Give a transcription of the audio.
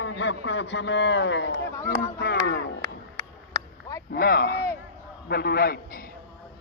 যোগ করেছিল, কিন্তু না, বলটি হোয়াইট।